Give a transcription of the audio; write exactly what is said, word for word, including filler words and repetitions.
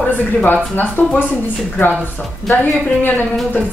Разогреваться на сто восемьдесят градусов. Даю ей примерно минуток.